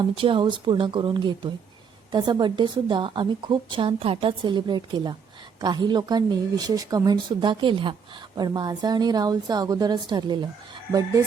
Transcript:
आमची हौस पूर्ण करून घेतोय. त्याचा बड्डेसुद्धा आम्ही खूप छान थाटात सेलिब्रेट केला. काही लोकांनी विशेष कमेंटसुद्धा केल्या, पण माझं आणि राहुलचं अगोदरच ठरलेलं बड्डे.